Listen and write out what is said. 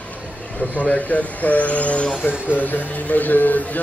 Attention la 4, en fait, Jérémy Limoges est bien.